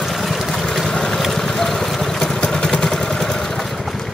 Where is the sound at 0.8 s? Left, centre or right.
Left.